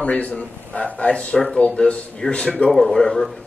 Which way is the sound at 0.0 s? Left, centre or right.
Left.